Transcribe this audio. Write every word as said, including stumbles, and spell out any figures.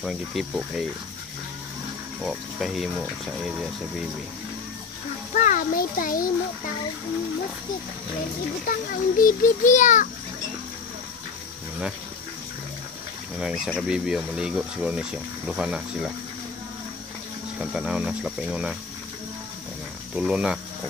Parang gitipo kay wa kahimo sa area sa bibi. Papa, may pahimo tao mustik. May ibutang ang bibi diya. Ano na? Ano ang isa ka bibi o maligo siguro ni siya. Duha na sila. Sa tanaw na sila paingon na. Ano, tulo na.